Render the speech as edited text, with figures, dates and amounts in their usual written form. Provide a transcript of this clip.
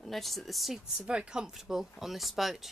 Notice that the seats are very comfortable on this boat.